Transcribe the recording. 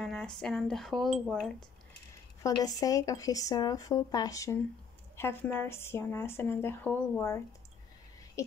On us and on the whole world. For the sake of his sorrowful passion, have mercy on us and on the whole world.